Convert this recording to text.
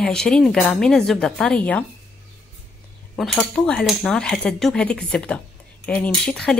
20 غرام من الزبدة الطريه، ونحطوه على النار حتى تذوب هذيك الزبدة، يعني مشي تخلي.